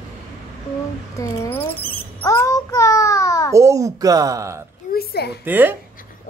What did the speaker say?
ওতে ঔকার। ঔকার। ওতে।